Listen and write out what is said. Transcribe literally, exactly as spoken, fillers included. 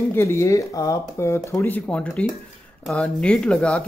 के लिए आप थोड़ी सी क्वांटिटी नीट लगा के।